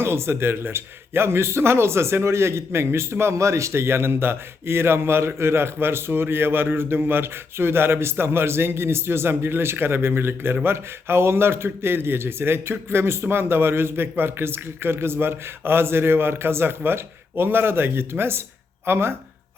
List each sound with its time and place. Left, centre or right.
0.0 s speech: right